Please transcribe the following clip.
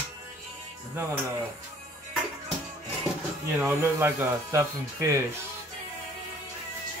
It's not gonna, you know, look like a stuffing fish.